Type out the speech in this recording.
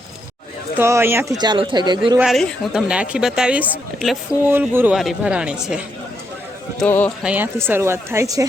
તો અહીંયાથી ચાલુ થઈ ગઈ ગુરુવારી. હું તમને આખી બતાવીશ. એટલે ફૂલ ગુરુવારી ભરાણી છે. તો અહીંયાથી શરૂઆત થાય છે.